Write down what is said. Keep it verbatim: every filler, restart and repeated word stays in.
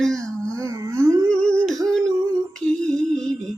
রামধনুকের।